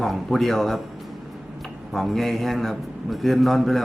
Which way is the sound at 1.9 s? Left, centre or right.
Centre.